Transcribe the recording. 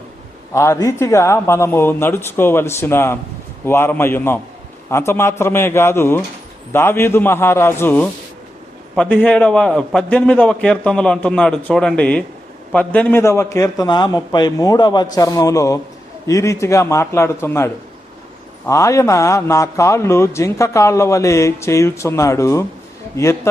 ఆ రీతిగా మనము నడుచుకోవలసిన వారమై ఉన్నాం. అంత మాత్రమే కాదు, దావీదు మహారాజు 18వ కీర్తనలో అంటున్నాడు చూడండి. 18వ కీర్తన 33వ చరణంలో ఈ రీతిగా మాట్లాడుతున్నాడు. ఆయన నా కాళ్ళు జింక కాళ్ల వలె చేయుచున్నాడు, ఎత్త.